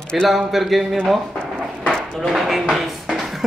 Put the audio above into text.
Pila ang per game nimo? Tulong na game days.